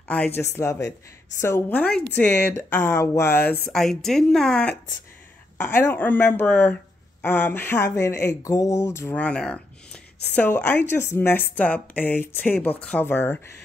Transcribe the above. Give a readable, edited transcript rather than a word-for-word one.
I just love it. So what I did was I don't remember having a gold runner. So I just messed up a table cover.